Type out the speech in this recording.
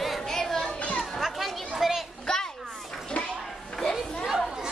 Why can't you put it? Guys.